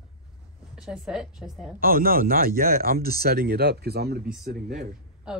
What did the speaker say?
Should I sit? Should I stand? Oh, no, not yet. I'm just setting it up because I'm going to be sitting there. Oh.